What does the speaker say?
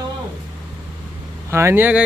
Hania.